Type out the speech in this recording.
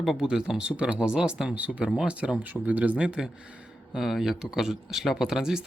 Треба бути там суперглазастим, супермастером, щоб відрізнити, як то кажуть, шляпа транзистора.